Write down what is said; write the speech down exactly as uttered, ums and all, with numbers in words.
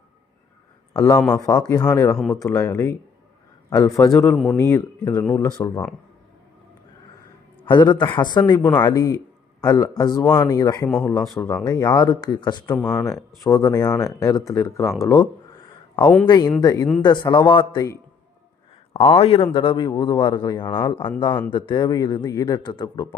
அல்லாமா ஃபாக்கிஹானி ரஹமத்துல்லாஹி அலை அல் ஃபஜருல் முனீர் என்ற நூலில் சொல்கிறாங்க. ஹஜரத் ஹசன் இப்னு அலி அல் அஸ்வானி ரஹிமஹுல்லா சொல்கிறாங்க, யாருக்கு கஷ்டமான சோதனையான நேரத்தில் இருக்கிறாங்களோ அவங்க இந்த இந்த சலவாத்தை ஆயிரம் தடவை ஓதுவார்களேயானால் அந்த அந்த தேவையிலிருந்து ஈடேற்றத்தை கொடுப்பான்.